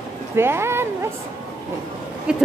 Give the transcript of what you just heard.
Ben wis. Iki.